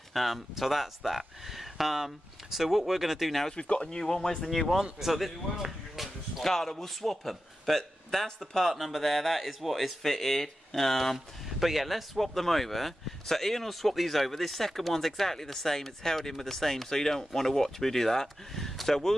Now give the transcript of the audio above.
So that's that. So what we're going to do now is we've got a new one. Where's the new one? So this new one, or do you want to just swap? Oh, no, we'll swap them. But that's the part number there. That is what is fitted. But yeah, let's swap them over. So Ian will swap these over. This second one's exactly the same. It's held in with the same, so you don't want to watch me do that. So we'll